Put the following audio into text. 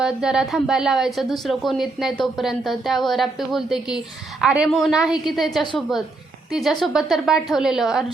जरा थांबायला लावायचं, दुसरं कोण येत नाही तोपर्यंत. त्यावर आप्पी बोलते की अरे मोना आहे की त्याच्यासोबत, तिच्यासोबत तर पाठवलेलं. अर्जुन.